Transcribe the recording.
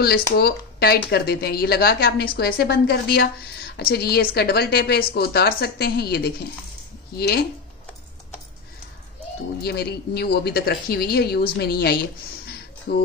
इसको टाइट कर देते हैं। ये लगा के आपने इसको ऐसे बंद कर दिया। अच्छा जी, ये इसका डबल टेप है, इसको उतार सकते हैं। ये देखें, ये तो ये मेरी न्यू अभी तक रखी हुई है, यूज में नहीं आई है। तो।